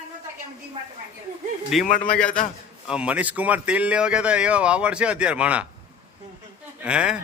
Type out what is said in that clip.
ડીમાર્ટમાં ગયા હતા. મનીષ કુમાર તેલ લેવા ગયા હતા, એવા વાવડ છે અત્યારે ભાણા. હે?